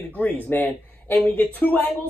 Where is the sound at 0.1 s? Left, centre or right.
Left.